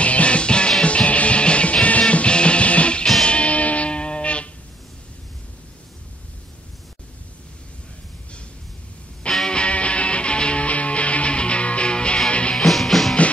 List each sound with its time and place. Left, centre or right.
0.0 s music: left
9.5 s music: left
12.5 s music: centre